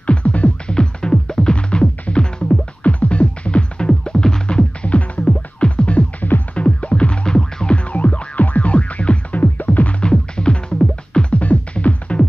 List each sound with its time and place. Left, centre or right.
0.0 s music: left
0.7 s music: left
7.7 s music: left
10.0 s music: left
11.3 s music: left